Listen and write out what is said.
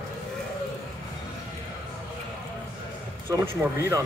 So much more meat on